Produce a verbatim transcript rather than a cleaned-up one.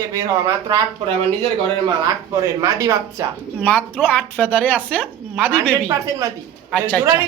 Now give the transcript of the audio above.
বের হওয়া, মাত্র আট পরে, আমার নিজের ঘরের মাল, আট পরের মাদি বাচ্চা। মাত্র আট ফেদারে আছে, মাদি বেবি। পার্সেন্ট মাদি। আচ্ছা, আচ্ছা।